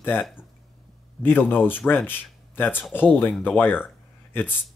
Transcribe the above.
That needle nose wrench that's holding the wire. It's